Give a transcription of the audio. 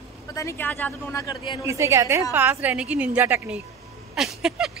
पता नहीं क्या जादू टोना कर दिया इन्होंने। इसे कहते हैं पास रहने की निंजा टेक्निक।